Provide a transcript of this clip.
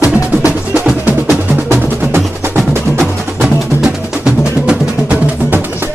(no speech)